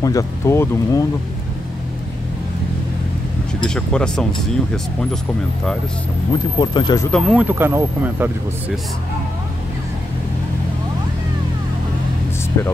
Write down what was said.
Responde a todo mundo. A gente deixa coraçãozinho, responde aos comentários. É muito importante, ajuda muito o canal o comentário de vocês. Vamos esperar.